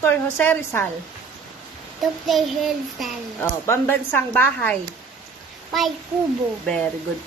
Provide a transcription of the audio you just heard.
Jose Rizal. Dr. Rizal. Oh, pambansang bahay. Bahay Kubo. Very good.